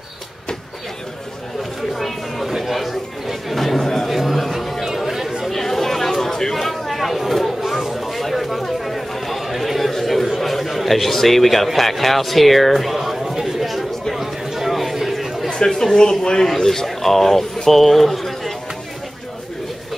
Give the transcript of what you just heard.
As you see, we got a packed house here. It sets the world ablaze. It is all full.